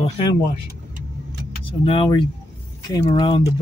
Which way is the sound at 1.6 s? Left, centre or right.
Centre.